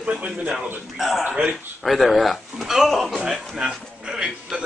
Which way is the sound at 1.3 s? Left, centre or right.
Right.